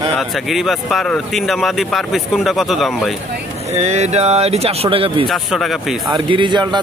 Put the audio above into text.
আচ্ছা, গিরিবাজ পার তিনটা মাদি পার পিস কোনটা কত দাম ভাই? এটি 400 টাকা পিস। 400 টাকা পিস। আর গিরিজালটা